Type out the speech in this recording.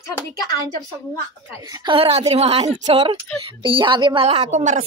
Jam 3 hancur semua, guys. Ora terima hancur. Piye malah aku.